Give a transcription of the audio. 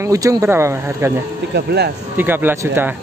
Yang ujung berapa Mas harganya? 13. 13 juta.